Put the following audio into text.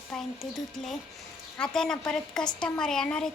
पाय ते धुतले. आता आहे ना परत कस्टमर येणार आहे.